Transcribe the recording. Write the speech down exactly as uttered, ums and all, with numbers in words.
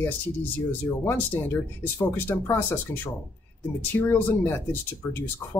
S T D zero zero one standard is focused on process control, the materials and methods to produce quality.